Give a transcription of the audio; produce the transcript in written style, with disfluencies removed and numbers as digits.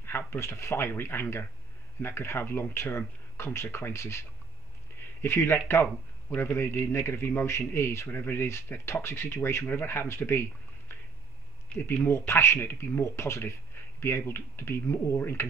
Outburst of fiery anger, and that could have long-term consequences. If you let go, whatever the negative emotion is, whatever it is, that toxic situation, whatever it happens to be, it'd be more passionate, it'd be more positive, it'd be able to be more in